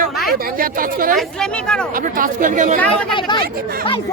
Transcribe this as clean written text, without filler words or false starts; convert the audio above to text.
কে touch করেন? আপনি touch করেন কেন?